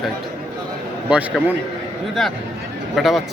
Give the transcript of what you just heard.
60। বয়স কেমন? দুই দাঁত। বেটা বাচ্চা?